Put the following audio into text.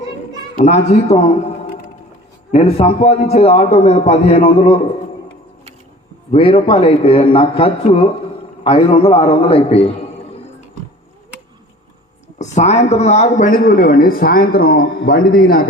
నా జీవితం నేను సంపాదించేది ఆటో మీద 1500 1000 రూపాయలు అయితే నా ఖర్చు 500 600 అయిపోయి. సాయంత్రం దాకా బండి తోలేవాడిని. సాయంత్రం బండి దిగినాక.